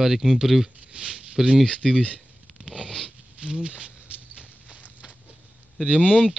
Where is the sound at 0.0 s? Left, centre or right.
Centre.